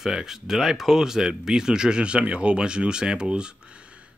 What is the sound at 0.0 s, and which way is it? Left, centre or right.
Speech, centre.